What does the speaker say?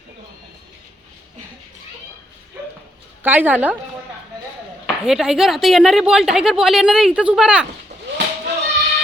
काय झालं? हे टायगर, आता येणार आहे ball, tiger ball येणार आहे, इथंच उभा राहा.